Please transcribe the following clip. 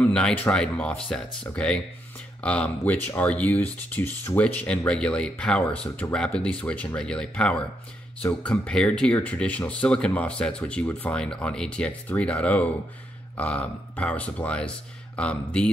Nitride MOSFETs, okay, which are used to switch and regulate power, so to rapidly switch and regulate power. So compared to your traditional silicon MOSFETs, which you would find on ATX 3.0 power supplies, these